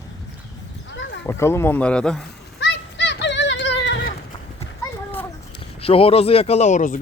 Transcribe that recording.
Bakalım onlara da. Şu horozu yakala, horozu.